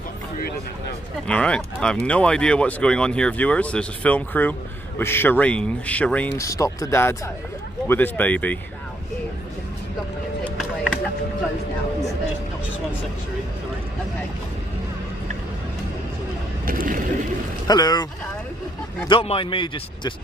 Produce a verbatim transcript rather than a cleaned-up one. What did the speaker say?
All right, I have no idea what's going on here, viewers. There's a film crew with Shireen. Shireen stopped a dad with his baby. Just one second, Shireen. Sorry. Okay. Hello. Hello. Don't mind me, just, just.